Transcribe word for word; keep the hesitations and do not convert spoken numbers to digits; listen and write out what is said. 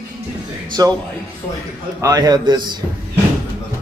So I had this.